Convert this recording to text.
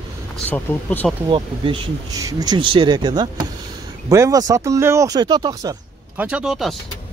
Сатылыппы, сатылбаппы? Бешинчи, үчүнчү серия экен, а? BMW сатылып эле окшойт, а, таксар. Канча деп атасыз?